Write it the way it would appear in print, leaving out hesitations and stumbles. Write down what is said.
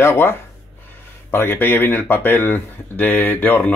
Agua para que pegue bien el papel de horno.